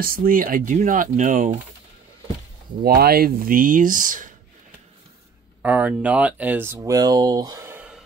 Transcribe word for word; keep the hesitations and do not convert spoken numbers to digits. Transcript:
Honestly, I do not know why these are not as well.